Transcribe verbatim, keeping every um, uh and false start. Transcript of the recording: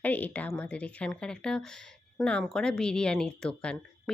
আর এটা আমাদের এখানকার একটা নামকরা বিরিয়ানির দোকান।